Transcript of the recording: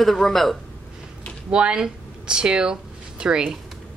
The remote. 1, 2, 3.